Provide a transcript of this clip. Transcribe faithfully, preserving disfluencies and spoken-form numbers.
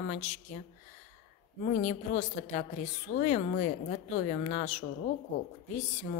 Рамочки. Мы не просто так рисуем, мы готовим нашу руку к письму.